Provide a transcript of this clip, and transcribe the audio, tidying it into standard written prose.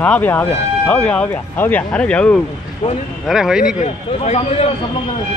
हाँ भैया, हाँ भैया, हाँ भैया, हाँ भैया, हाँ भैया, अरे भैया, अरे हो ही नहीं कोई।